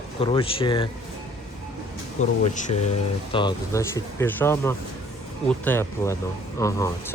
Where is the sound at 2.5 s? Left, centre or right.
Left.